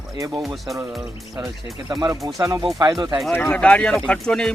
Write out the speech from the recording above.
એ બહુ સરસ છે કે તમારો ભૂસાનો બહુ ફાયદો થાય છે. એટલે ડાળિયાનો ખર્ચો નહીં.